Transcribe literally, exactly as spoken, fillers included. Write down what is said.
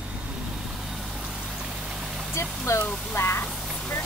Diploblasts.